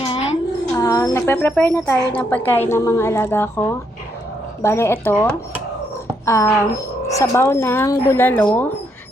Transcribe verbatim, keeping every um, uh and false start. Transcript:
Ayan, uh, nagpe-prepare na tayo ng pagkain ng mga alaga ko. Bale, ito, uh, sabaw ng bulalo.